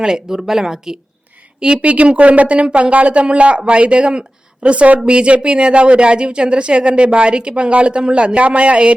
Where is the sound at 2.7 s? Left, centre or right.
Right.